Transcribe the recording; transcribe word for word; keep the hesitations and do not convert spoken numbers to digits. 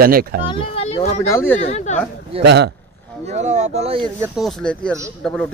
चने खाएंगे। ये वाला भी डाल दिया जाए। कहाँ? ये वाला आप वाला ये ये तोस ले, ये डबल।